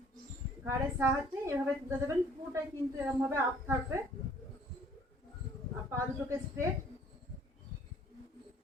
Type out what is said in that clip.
ঘাড়ের সাহায্যে এভাবে তুলে দেবেন, পুরোটাই কিন্তু এরকমভাবে আপ থাকবে। আর পা দুটোকে স্ট্রেট।